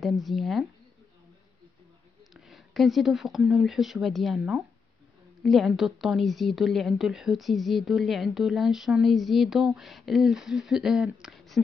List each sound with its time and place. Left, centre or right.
0.0 s speech: centre
2.4 s speech: centre